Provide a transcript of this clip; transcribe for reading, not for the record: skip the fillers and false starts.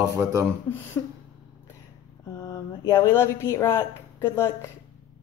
With them. Yeah, we love you, Pete Rock. Good luck.